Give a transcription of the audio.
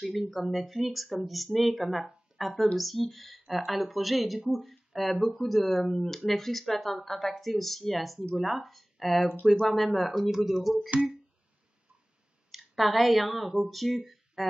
Streaming comme Netflix, comme Disney, comme Apple aussi a le projet. Et du coup, beaucoup de Netflix peut être impacté aussi à ce niveau-là. Vous pouvez voir même au niveau de Roku, pareil, hein, Roku.